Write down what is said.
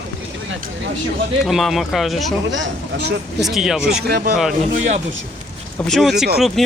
А мама каже, що? А що? Ось яблучка гарні. Ну, яблучко. А чому ці крупні?